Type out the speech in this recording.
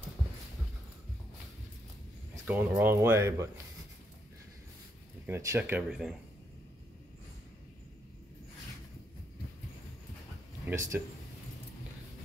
He's going the wrong way, but he's gonna check everything. Missed it.